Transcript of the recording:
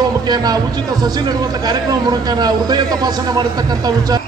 ಮುಖೇನ ಉಚಿತ ಸಸಿ ನೆಡುವಂತ ಕಾರ್ಯಕ್ರಮ ಮೂಲಕ ಹೃದಯ ತಪಾಸಣೆ ಮಾಡಿರ್ತಕ್ಕಂಥ ವಿಚಾರ.